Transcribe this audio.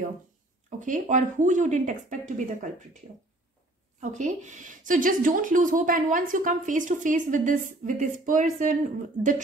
Okay, or who you didn't expect to be the culprit here. Okay, so just don't lose hope. And once you come face to face with this person, the